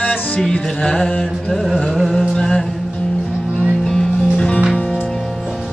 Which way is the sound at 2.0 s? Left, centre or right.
Centre.